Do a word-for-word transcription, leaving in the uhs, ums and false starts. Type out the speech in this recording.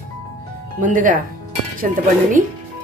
ముందుగా చింతపండుని.